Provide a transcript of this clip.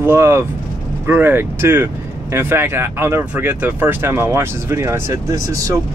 Love Greg too. In fact, I'll never forget the first time I watched this video, I said, this is so